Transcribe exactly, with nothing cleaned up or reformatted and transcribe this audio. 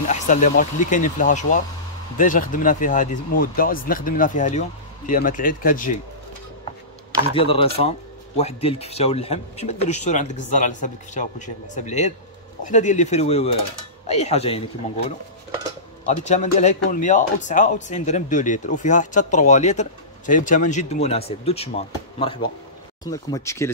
من أحسن les marques اللي كاينين في ال hachoir. déjà خدمنا فيها هذه مده، زدنا خدمنا فيها اليوم في ايامات العيد. كتجي جوج ديال الريصان، واحد ديال الكفتة واللحم باش ما ديروش الشور عند الجزار على حساب الكفتة وكل شيء على حساب العيد، وحده ديال les fruits اي حاجة يعني كيما نقولوا. غادي الثمن ديالها يكون مية وتسعة وتسعين درهم اثنين لتر، وفيها حتى ثلاثة لتر، حتى هي بثمن جد مناسب. دوتشمان مرحبا. دخلنا لكم هاد التشكيلة.